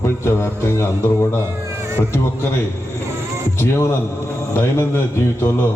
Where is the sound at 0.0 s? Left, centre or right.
Left.